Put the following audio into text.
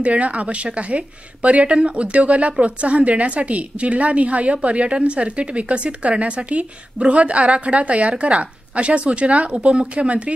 देणं आवश्यक आहे. पर्यटन उद्योगाला प्रोत्साहन देण्यासाठी जिल्हानिहाय पर्यटन सर्किट विकसित करण्यासाठी बृहद आराखडा तयार करा, अशा सूचना उपमुख्यमंत्री.